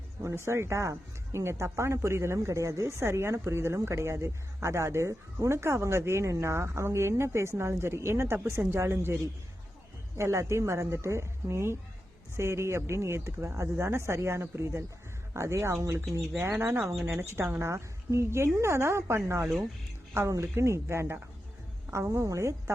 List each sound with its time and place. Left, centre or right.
0.2 s speech: right
10.2 s speech: right
16.4 s speech: right